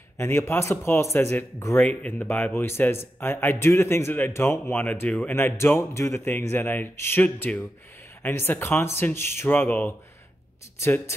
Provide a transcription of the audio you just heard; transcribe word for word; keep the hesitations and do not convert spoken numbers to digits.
And the Apostle Paul says it great in the Bible. He says, I, I do the things that I don't want to do, and I don't do the things that I should do. And it's a constant struggle to, to